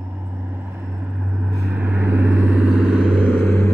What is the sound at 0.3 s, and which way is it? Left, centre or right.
Vehicle, centre.